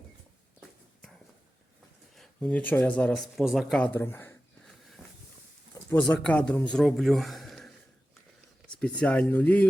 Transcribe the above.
Ну нічого, я зараз поза кадром зроблю спеціальну лію.